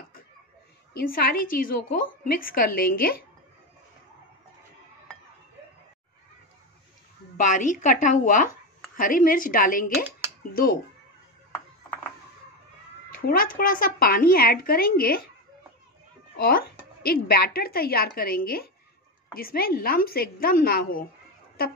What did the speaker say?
इन सारी चीज़ों को मिक्स कर लेंगे। बारीक कटा हुआ हरी मिर्च डालेंगे 2। थोड़ा थोड़ा सा पानी ऐड करेंगे और एक बैटर तैयार करेंगे जिसमें लम्स एकदम ना हो। तब।